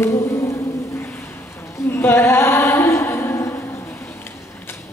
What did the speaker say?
But I.